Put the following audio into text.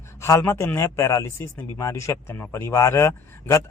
હાલમાં તેમને પેરાલિસિસની બીમારી છે. તેમનો પરિવાર ગત